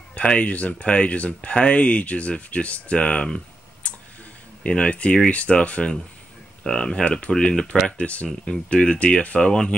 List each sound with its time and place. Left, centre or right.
0.1 s speech: left
3.8 s a sound: left
4.6 s speech: left